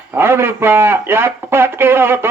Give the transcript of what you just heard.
ಹೌದ್ರಿಪ್ಪ. ಯಾಕಪ್ಪ ಅಂತ ಕೇಳಿದ್ರೆ.